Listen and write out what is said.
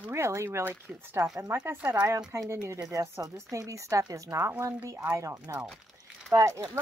Really, really cute stuff. And like I said, I am kind of new to this, so this maybe stuff is not 1B. I don't know. But it looks